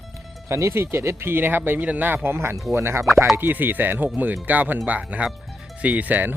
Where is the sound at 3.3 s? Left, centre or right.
Right.